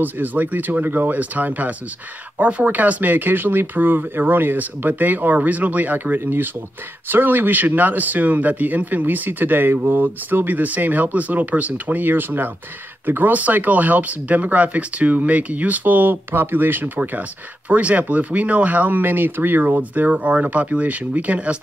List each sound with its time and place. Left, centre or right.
0.0 s speech: right